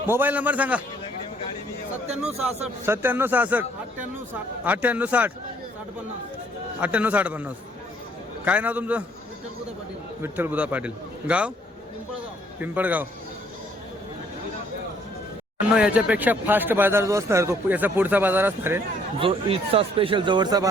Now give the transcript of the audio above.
Mobile number सांगा. 9766. 9766. 9860. 9860. 6050. 986050. काय नाव तुमचं? विठ्ठल बुधा पाटील. विठ्ठल बुधा पाटील. गाव? पिंपळगाव. पिंपळगाव. मित्रांनो, याच्यापेक्षा फास्ट बाजार जो असणार तो याचा पुढचा बाजार असणार आहे, जो ईदचा स्पेशल जवळचा.